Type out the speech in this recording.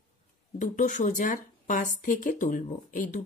দুটো সোজার পাশ থেকে তুলব। এই।